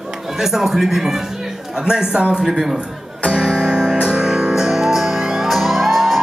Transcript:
Одна из самых любимых. Одна из самых любимых.